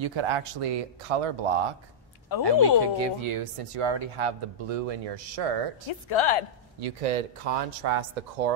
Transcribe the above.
You could actually color block, and we could give you, since you already have the blue in your shirt. He's good. You could contrast the coral.